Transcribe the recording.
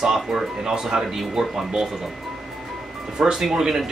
software and also how to dewarp on both of them. The first thing we're going to